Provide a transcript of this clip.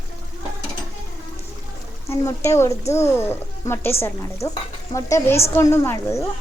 ನಾನು ಮೊಟ್ಟೆ ಒಡೆದು ಮೊಟ್ಟೆ ಸಾರು ಮಾಡೋದು. ಮೊಟ್ಟೆ ಬೇಯಿಸ್ಕೊಂಡು ಮಾಡ್ಬೋದು.